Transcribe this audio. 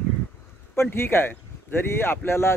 पण ठीक आहे, जरी आपल्याला.